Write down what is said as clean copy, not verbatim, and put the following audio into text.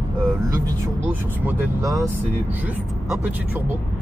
Le biturbo sur ce modèle-là, c'est juste un petit turbo.